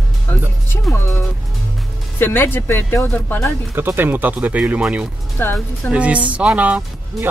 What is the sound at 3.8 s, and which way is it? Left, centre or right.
Speech, right.